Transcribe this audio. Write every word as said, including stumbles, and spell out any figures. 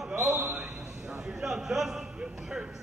Go. Good job, Just. It works.